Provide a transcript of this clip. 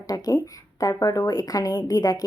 তারপর ও এখানে দিদাকে।